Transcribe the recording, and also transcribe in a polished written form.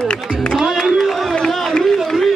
Ay, ruido de verdad, ruido, ruido.